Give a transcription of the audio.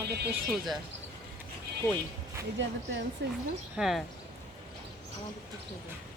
আমাদের তো সোজা। কই? এই যে আমাদের এল সাইজ না? হ্যাঁ। আমাদের তো সোজা।